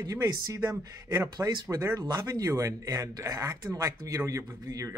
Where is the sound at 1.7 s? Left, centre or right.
Right.